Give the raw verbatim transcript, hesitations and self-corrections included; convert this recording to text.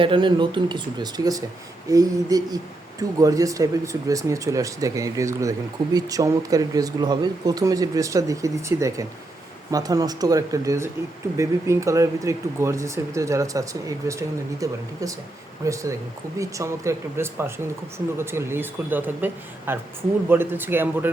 প্যাটার্নের নতুন কিছু ড্রেস, ঠিক আছে? এই ঈদে একটু গর্জিয়াস টাইপের কিছু ড্রেস নিয়ে চলে আসছি। দেখেন এই ড্রেসগুলো দেখেন, খুবই চমৎকার এই ড্রেসগুলো হবে। প্রথমে যে ড্রেসটা দেখিয়ে দিচ্ছি, দেখেন মাথা নষ্ট করা একটা ড্রেস, একটু বেবি পিঙ্ক কালারের ভিতরে একটু গর্জিয়াসের ভিতরে যারা চাচ্ছেন এই ড্রেসটা কিন্তু নিতে পারেন, ঠিক আছে? ড্রেসটা দেখেন খুবই চমৎকার একটা ড্রেস, পাশে কিন্তু খুব সুন্দর করে লেস করে দেওয়া থাকবে, আর ফুল বডিতে হচ্ছে এমব্রয়ডারি।